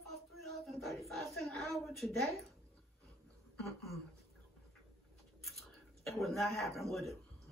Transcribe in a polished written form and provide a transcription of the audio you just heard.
Off $3.35 an hour today? Mm-mm. It would not happen, would it?